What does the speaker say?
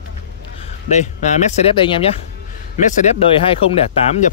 Đây Mercedes đây anh em nhé. Mercedes đời 2008 nhập.